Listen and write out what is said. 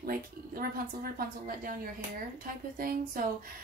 Like Rapunzel, Rapunzel, let down your hair type of thing. So